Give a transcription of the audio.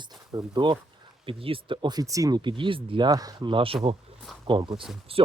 До під'їзд, офіційний під'їзд для нашого комплексу. Все.